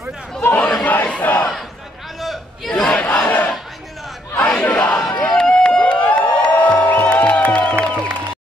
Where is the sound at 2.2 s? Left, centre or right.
Centre.